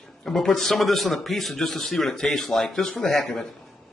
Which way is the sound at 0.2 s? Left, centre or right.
Centre.